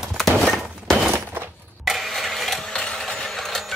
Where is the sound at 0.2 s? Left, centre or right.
Centre.